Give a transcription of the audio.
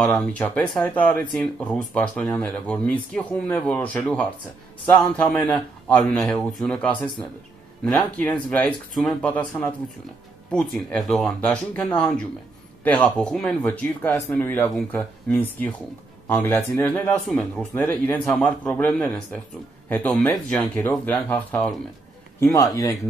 Անմիջապես հայտարարեցին ռուս պաշտոնյաները, որ Մինսկի խումբն է որոշելու հարցը։ Սա ընդամենը արյունահեղությունը կասեցնել էր։ Նրանք իրենց վրայից գցում են պատասխանատվությունը։ Պուտին-Էրդողան դաշինքը նահանջում է։ Տեղափոխում են վճիռ կայացնելու իրավունքը Մինսկի խումբ։ Անգլիացիներն էլ ասում են, ռուսները իրենց համար պրոբլեմներ են ստեղծում, հետո մեծ ջանքերով դրանք հաղթահարում են։ Հիմա իրենք։